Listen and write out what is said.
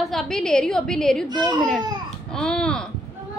बस अभी ले रही हूँ, अभी ले रही हूँ, 2 मिनट। हाँ।